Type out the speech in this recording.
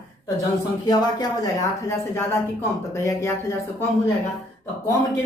तो जनसंख्या क्या हो जाएगा, 8000 से ज्यादा की कम, तो कहिएगा कि 8000 से कम हो जाएगा। तो कम के।